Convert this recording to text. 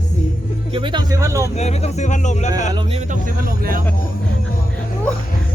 คือไม่ต้องซื้อพัดลม เลยไม่ต้องซื้อพัดลมแล้วค่ะ อารมณ์นี้ไม่ต้องซื้อพัดลมแล้ว